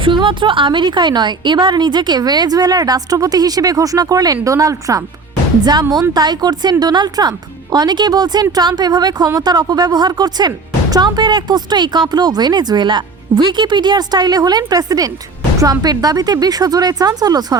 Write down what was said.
শুধুমাত্র আমেরিকায় নয়, এবার নিজেকে ভেনেজুয়েলার রাষ্ট্রপতি হিসেবে ঘোষণা করলেন ডোনাল্ড ট্রাম্প। যা মন তাই করছেন ডোনাল্ড ট্রাম্প। অনেকেই বলছেন ট্রাম্প এভাবে ক্ষমতার অপব্যবহার করছেন। ট্রাম্পের এক পোস্টেই কাঁপল ভেনেজুয়েলা। উইকিপিডিয়ার স্টাইলে হলেন প্রেসিডেন্ট। ট্রাম্পের দাবিতে বিশ্বজুড়ে চাঞ্চল্য ছড়ালো।